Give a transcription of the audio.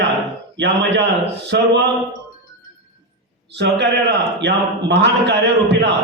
या माझ्या सर्व सहकार्याला, या महान कार्यरूपीला.